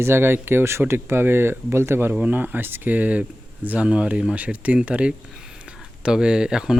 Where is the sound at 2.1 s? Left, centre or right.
Right.